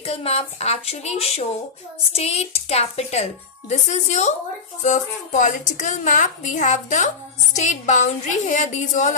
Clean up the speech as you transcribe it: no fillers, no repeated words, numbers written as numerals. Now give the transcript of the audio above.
Map actually show state capital. This is your political map. We have the state boundary here. These all